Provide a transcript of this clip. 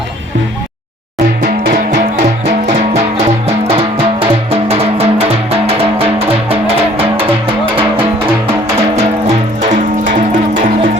(no speech)